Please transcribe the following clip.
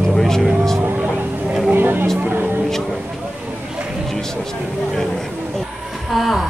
Restoration in this family. I remove the spirit of witchcraft. In Jesus' name, amen. Ah.